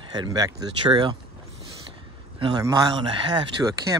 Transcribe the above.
Heading back to the trail. Another mile and a half to a camp.